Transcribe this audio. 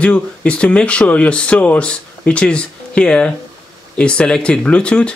Do is to make sure your source, which is here, is selected Bluetooth.